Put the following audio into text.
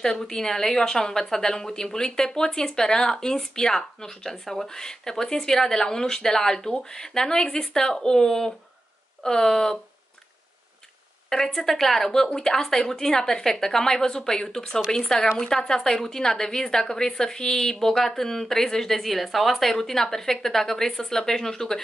Rutinele, eu așa am învățat de-a lungul timpului, te poți inspira, nu știu ce am zis acolo, te poți inspira de la unul și de la altul, dar nu există o rețetă clară, bă, uite, asta e rutina perfectă, că am mai văzut pe YouTube sau pe Instagram, uitați, asta e rutina de vis dacă vrei să fii bogat în 30 de zile sau asta e rutina perfectă dacă vrei să slăbești, nu știu cât.